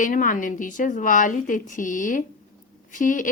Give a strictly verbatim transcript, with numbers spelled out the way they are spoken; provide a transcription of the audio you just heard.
Benim annem diyeceğiz. Valideti fi.